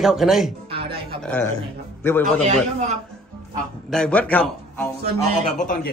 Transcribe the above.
ครับข้างใน ได้ครับ หรือว่าบ่ต้องเปิด เอาแอร์ครับ ได้เบิดครับ เอาแบบบ่ต้องเย็น